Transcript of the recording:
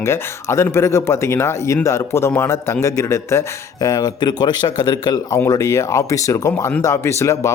அதன் பிறகு பார்த்தீங்கன்னா இந்த அற்புதமான தங்க கிரீடத்தை திரு கொரக்ஷா கதிர்கல் அவங்களுடைய ஆஃபீஸ் இருக்கும். அந்த ஆஃபீஸில்.